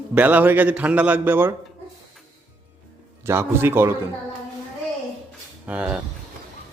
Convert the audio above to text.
বেলা হয়ে গেছে, ঠান্ডা লাগবে আবার। যা খুশি করো তুমি। হ্যাঁ।